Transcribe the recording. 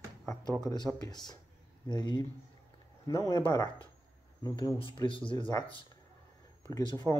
A troca dessa peça. E aí não é barato, não tem uns preços exatos, porque se eu falar